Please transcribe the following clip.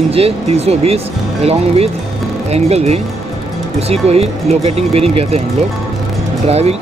NJ 320 along with angle ring, उसी को ही locating bearing कहते हैं हम लोग। ड्राइविंग।